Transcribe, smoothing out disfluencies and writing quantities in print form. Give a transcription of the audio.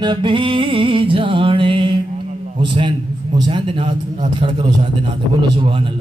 नबी जाने। हुसैन, हुसैन दे नां हत्थ खड़ा करो, हुसैन दे नां ते बोलो सुभान अल्लाह।